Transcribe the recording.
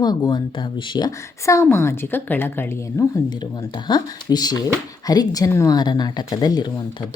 ಆಗುವಂತಹ ವಿಷಯ, ಸಾಮಾಜಿಕ ಕಳಕಳಿಯನ್ನು ಹೊಂದಿರುವಂತಹ ವಿಷಯವೇ ಹರಿಜನ್ವಾರ ನಾಟಕದಲ್ಲಿರುವಂಥದ್ದು.